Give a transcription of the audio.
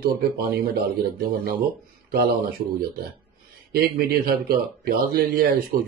तौर पे पानी में डाल के रख दें, वरना वो काला होना शुरू हो जाता है। एक मीडियम साइज का प्याज ले लिया है, इसको।